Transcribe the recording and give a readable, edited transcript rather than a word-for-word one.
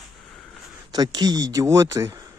Такие идиоты.